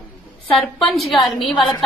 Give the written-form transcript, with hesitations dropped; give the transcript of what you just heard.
సర్పంచ్ గారిని వాళ్ళ.